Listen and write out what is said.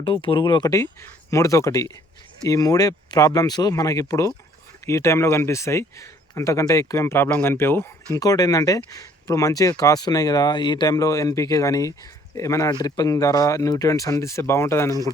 పురుగులు ఒకటి, ముడత ఒకటి, ఈ మూడే ప్రాబ్లమ్స్ మనకి ఇప్పుడు ఈ టైంలో కనిపిస్తాయి. అంతకంటే ఎక్కువేం ప్రాబ్లం కనిపించవు. ఇంకోటి ఏంటంటే ఇప్పుడు మంచిగా కాస్తున్నాయి కదా, ఈ టైంలో ఎన్పికే కానీ ఏమైనా డ్రిప్పింగ్ ద్వారా న్యూట్రియంట్స్ అందిస్తే బాగుంటుంది అని అనుకుంటున్నాను.